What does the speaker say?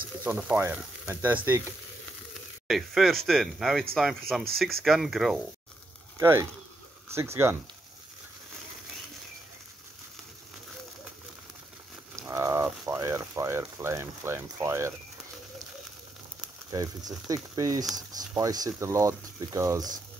It's on the fire. Fantastic. Okay, first in. Now it's time for some six gun grill. Okay, six gun. Ah, fire, fire, flame, flame, fire. Okay, if it's a thick piece, spice it a lot because